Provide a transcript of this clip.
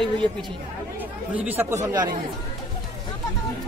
हुई है पीछे, पुलिस भी सबको समझा रही है।